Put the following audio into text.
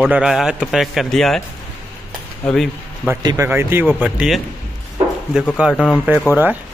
Order आया है तो पैक कर दिया है। अभी भट्टी पकाई थी, वो भट्टी है, देखो कार्टून में पैक हो रहा है।